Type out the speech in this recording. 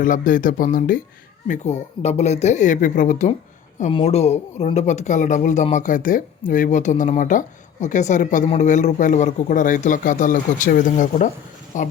లబ్ధి అయితే పొందండి. మీకు డబ్బులు అయితే ఏపీ ప్రభుత్వం రెండు పథకాల డబుల్ ధమాకా అయితే వేయబోతుందన్నమాట. ఒకేసారి 13,000 రూపాయల వరకు కూడా రైతుల ఖాతాల్లోకి వచ్చే విధంగా కూడా.